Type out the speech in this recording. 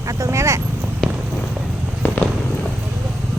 เอาตรงนี้แหละ